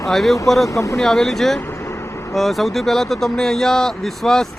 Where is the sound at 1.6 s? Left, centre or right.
Left.